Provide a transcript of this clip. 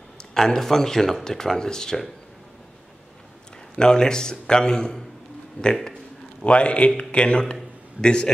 and the function of the transistor. Now let's come in that why it cannot, this